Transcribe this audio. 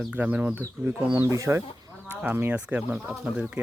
গ্রামের মধ্যে খুবই কমন বিষয়। আমি আজকে আপনাদেরকে।